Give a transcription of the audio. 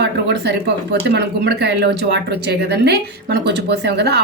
water కూడా సరిపోకపోతే మనం గుమ్మడికాయల్లో వచ్చి వాటర్ వచ్చాయి కదండి, మనం కొంచెం పోసాం కదా, ఆ